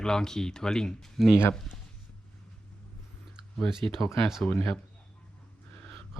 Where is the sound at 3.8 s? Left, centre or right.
Left.